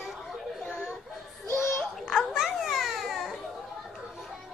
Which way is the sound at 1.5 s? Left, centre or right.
Left.